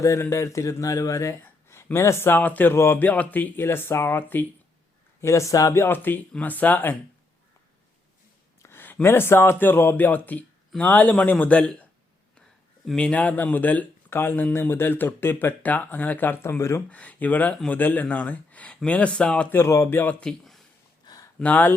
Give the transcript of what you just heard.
2024 വരെ. മിന സാഅത്തി റോബിഅത്തി ഇല സാഅത്തി ഇല സാബിഅത്തി മസാഅൻ. മിന സാഅത്തി റോബിഅത്തി 4 മണി മുതൽ, മിനാർന്ന മുതൽ, കാൽ നിന്ന് മുതൽ, തൊട്ട്, പെട്ട, അങ്ങനെയൊക്കെ അർത്ഥം വരും. ഇവിടെ മുതൽ എന്നാണ്. മിന സാഅത്തി റോബിഅത്തി 4.